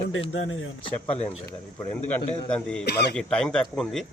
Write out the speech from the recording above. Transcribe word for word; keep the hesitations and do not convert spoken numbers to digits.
ఎంత అనేది? చెప్పలేను బ్రదర్ ఇప్పుడు, ఎందుకంటే దాని మనకి టైం తక్కువ ఉంది.